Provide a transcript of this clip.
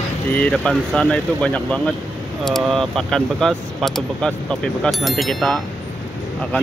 Di depan sana itu banyak banget pakaian bekas, sepatu bekas, topi bekas. Nanti kita akan